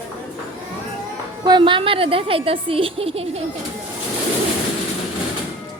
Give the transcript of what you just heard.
কই মামারে দেখাইতাছি।